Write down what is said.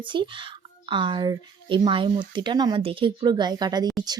আর এই মায়ের মূর্তিটা না আমার দেখে পুরো গায়ে কাটা দিচ্ছিল।